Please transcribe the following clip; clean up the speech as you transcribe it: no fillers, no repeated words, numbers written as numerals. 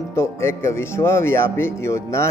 તો એક વિશ્વવ્યાપી યોજના.